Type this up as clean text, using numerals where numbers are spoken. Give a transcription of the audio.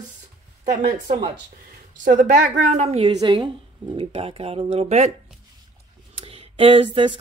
That meant so much. So the background I'm using, let me back out a little bit, is this.